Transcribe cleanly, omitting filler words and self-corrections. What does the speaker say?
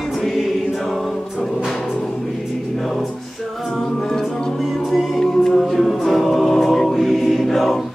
We know, we know, somewhere only we know. We know.